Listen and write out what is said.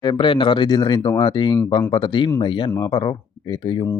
Siyempre, nakaready na rin tong ating pangpatatim. Ayan mga par, oh. Ito yung